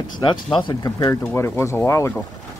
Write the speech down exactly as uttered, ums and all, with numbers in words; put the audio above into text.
That's nothing compared to what it was a while ago.